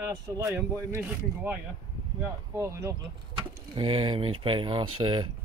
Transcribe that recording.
Arse to lay 'em, but it means we can go higher without falling over. Yeah, it means paying arse.